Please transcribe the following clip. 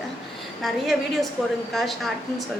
நிறைய வீடியோஸ் போடுங்கக்கா ஷார்ட்னு சொல்லி.